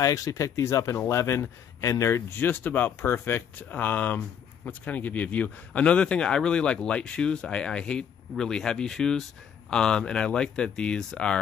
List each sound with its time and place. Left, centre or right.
0.0 s a man's voice: left; by 11.3 s centre